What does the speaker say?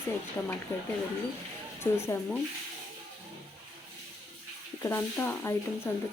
Extra మార్ట్కి అయితే వెళ్ళి చూసాము. ఇక్కడంతా ఐటమ్స్ అంతా.